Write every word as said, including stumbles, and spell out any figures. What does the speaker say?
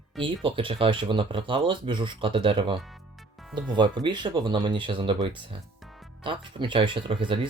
І поки чекаю, щоб воно переплавилось, біжу шукати дерево. Добуваю побільше, бо воно мені ще знадобиться. Також помічаю ще трохи заліза.